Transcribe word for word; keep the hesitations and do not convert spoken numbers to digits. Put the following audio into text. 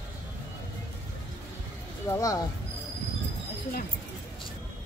ବାବା। ଶୁଣ।